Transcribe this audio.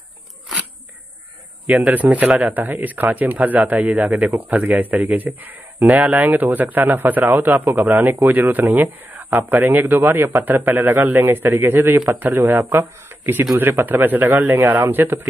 ये अंदर इसमें चला जाता है, इस खांचे में फंस जाता है। ये जाके देखो फंस गया इस तरीके से। नया लाएंगे तो हो सकता है ना फंस रहा हो, तो आपको घबराने की कोई जरूरत नहीं है। आप करेंगे एक दो बार, या पत्थर पहले रगड़ लेंगे इस तरीके से, तो ये पत्थर जो है आपका किसी दूसरे पत्थर पर ऐसे रगड़ लेंगे आराम से, तो फिर।